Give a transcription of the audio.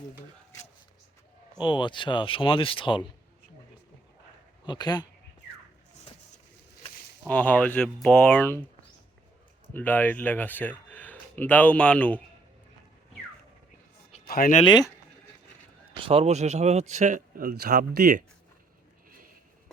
ও আচ্ছা, সমাধিস্থল। ওকে, ও হ্যাঁ, ওই যে বর্ন ডাইড লেখা আছে, দাউ মানু। ফাইনালি সর্বশেষ হবে হচ্ছে ঝাঁপ দিয়ে।